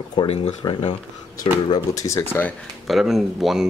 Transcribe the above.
Recording with right now. It's a Rebel T6i, but I've been wanting